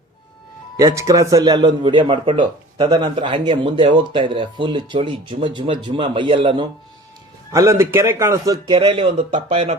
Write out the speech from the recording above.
H ಕ್ರಾಸಲ್ಲಿ ಅಲ್ಲೊಂದು video ಮಾಡಿಕೊಂಡು ತದನಂತರ ಹಾಗೆ ಮುಂದೆ ಹೋಗ್ತಾ ಇದ್ರೆ ಫುಲ್ ಚಳಿ, ಜುಮ ಜುಮ ಜುಮ ಮೈಯೆಲ್ಲನು. ಅಲ್ಲೊಂದು ಕೆರೆ ಕಾಣಿಸ್ತು. ಕೆರೆಯಲ್ಲಿ ಒಂದು ತಪ್ಪ ಏನೋ.